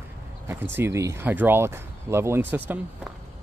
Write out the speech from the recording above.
I can see the hydraulic leveling system.